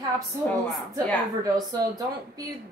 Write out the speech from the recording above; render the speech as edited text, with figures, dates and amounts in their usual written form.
Capsules to overdose. So don't be